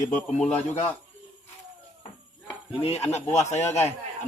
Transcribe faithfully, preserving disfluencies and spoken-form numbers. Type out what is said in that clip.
Pemula juga. Ini anak buah saya guys.